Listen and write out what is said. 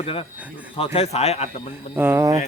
นะพอใช้สายอัดแต่มัน อ๋อ แพง